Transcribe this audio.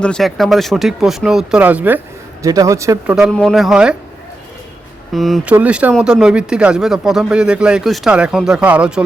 হচ্ছে 1 নম্বরে সঠিক প্রশ্ন উত্তর আসবে, যেটা হচ্ছে টোটাল মনে হয় 40টার মতো নৈবিত্তিক আসবে। তো প্রথম পেজে দেখলে 21টা, আর এখন দেখো আরও